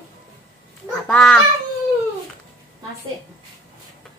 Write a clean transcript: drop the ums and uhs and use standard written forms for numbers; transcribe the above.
Apa? Nasi.